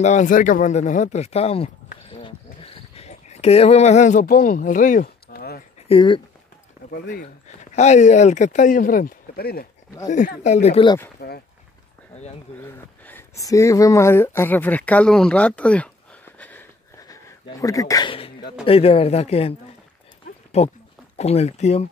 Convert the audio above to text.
Andaban cerca por donde nosotros estábamos. Que ya fuimos a San Sopón, el río. Y, ¿A cuál río? Ay, al que está ahí enfrente. ¿Catarina? Sí, al de Cuilapa. Sí, fuimos a refrescarlo un rato, Dios. Porque ey, de verdad que con el tiempo.